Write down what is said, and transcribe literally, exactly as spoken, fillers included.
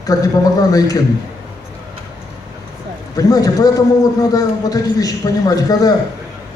Как не помогла она и Кеннеди. Понимаете, поэтому вот надо вот эти вещи понимать. И когда